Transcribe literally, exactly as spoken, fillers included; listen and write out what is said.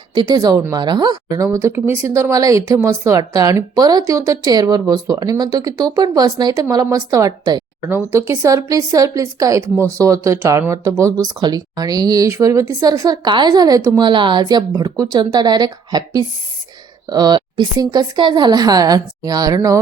तिथे जाऊन मारा. हा, अर्णव म्हणतो की मिस इंदोर, मला इथे मस्त वाटतं. आणि परत येऊन तो चेअरवर बसतो आणि म्हणतो की तो पण बस नाही, ते मला मस्त वाटतंय. अर्णव म्हणतो की sir please, sir please, काय इथे मस्त वाटतंय, छान वाटतं, बस बस खाली. आणि ही ईश्वरी म्हणते, सर सर, काय झालंय तुम्हाला आज? या भडकू जनता direct happy pissing कस काय झाला आज? अर्णव.